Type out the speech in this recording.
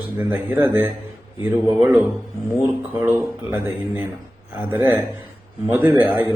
ವರ್ಷದಿಂದ ಇರದೆ ಇರುವವಳು ಮೂರ್ಖಳು ಅಲ್ಲದೆ ಇನ್ನೇನು. ಆದರೆ ಮದುವೆ ಆಗಿರುವ.